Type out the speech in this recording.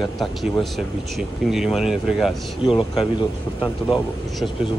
Attacchi USB-C, quindi rimanete fregati. Io l'ho capito soltanto dopo che ci ho speso.